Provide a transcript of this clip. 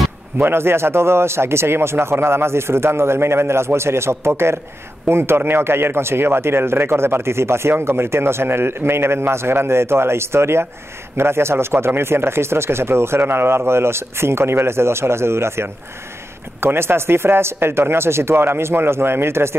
Buenos días a todos, aquí seguimos una jornada más disfrutando del Main Event de las World Series of Poker, un torneo que ayer consiguió batir el récord de participación, convirtiéndose en el Main Event más grande de toda la historia, gracias a los 4.100 registros que se produjeron a lo largo de los 5 niveles de 2 horas de duración. Con estas cifras, el torneo se sitúa ahora mismo en los 9.300.